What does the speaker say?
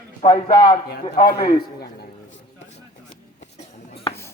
Faizan Amit.